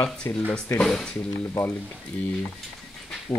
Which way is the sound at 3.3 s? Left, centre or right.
Left.